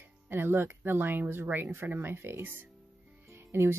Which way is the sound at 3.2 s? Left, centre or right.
Right.